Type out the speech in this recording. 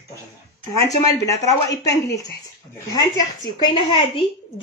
ها أنتم البنات راه épinglé لتحت. ها انت أختي، وكاينه هذه.